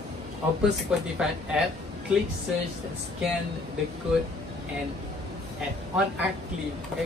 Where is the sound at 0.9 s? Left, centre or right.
Centre.